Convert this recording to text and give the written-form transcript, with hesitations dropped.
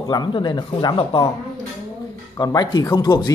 Lắm cho nên là không dám đọc to. Còn Bách thì không thuộc gì.